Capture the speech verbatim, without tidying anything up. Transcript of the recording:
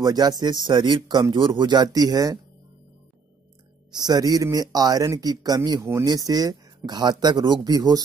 वजह से शरीर कमजोर हो जाती है। शरीर में आयरन की कमी होने से घातक रोग भी हो।